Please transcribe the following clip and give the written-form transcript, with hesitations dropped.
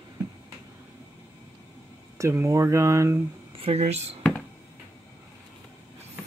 Demogorgon figures.